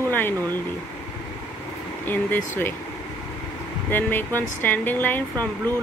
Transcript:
Line only in this way. Then make one standing line from blue